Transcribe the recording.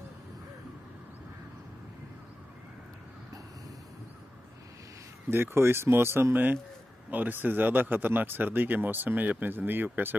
देखो इस मौसम में और इससे ज़्यादा ख़तरनाक सर्दी के मौसम में ये अपनी ज़िंदगी को कैसे।